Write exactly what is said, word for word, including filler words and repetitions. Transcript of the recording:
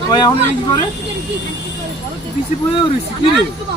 ওই এখন এই কি করে? পিছে পড়েও রয়েছে কি রে?